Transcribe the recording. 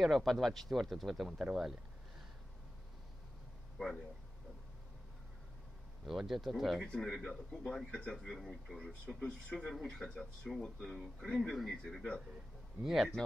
По 24 вот в этом интервале. Понятно. Вот где-то так. Ну, удивительно, ребята. Кубань хотят вернуть тоже. Все, то есть все вернуть хотят. Все вот Крым верните, ребята. Вот. Нет, но.